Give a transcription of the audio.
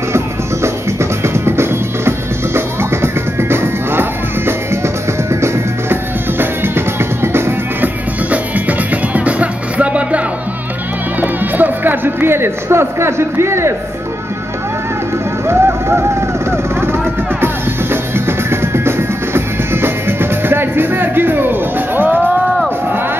Забодал! Что скажет Велес? Что скажет Велес? Дайте энергию!